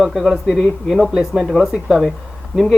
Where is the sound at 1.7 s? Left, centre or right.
Centre.